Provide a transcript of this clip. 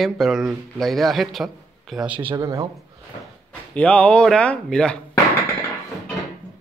Pero la idea es esta, que así se ve mejor. Y ahora, mirad.